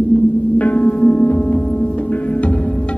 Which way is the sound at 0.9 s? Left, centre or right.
Left.